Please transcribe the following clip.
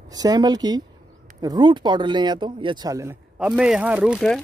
सेमल की root powder लें या तो या छाल ले लें। अब मैं यहाँ रूट है।